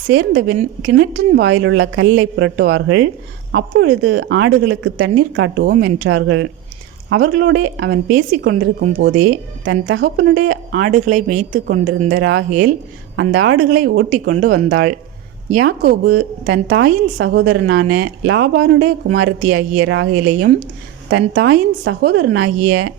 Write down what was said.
சேர்ந்தபின் கிணற்றின் வாயிலுள்ள கல்லை புரட்டுவார்கள். அப்பொழுது ஆடுகளுக்கு தண்ணீர் காட்டுவோம் என்றார்கள். அவர்களோடே அவன் பேசி கொண்டிருக்கும் போதே தன் தகப்பனுடைய ஆடுகளை மேய்த்து கொண்டிருந்த ராகேல் அந்த ஆடுகளை ஓட்டி கொண்டு வந்தாள். யாக்கோபு தன் தாயின் சகோதரனான லாபானுடைய குமாரத்தியாகிய ராகேலையும் தன் தாயின் சகோதரனாகிய